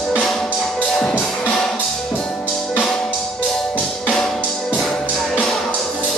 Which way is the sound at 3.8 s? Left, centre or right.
Centre.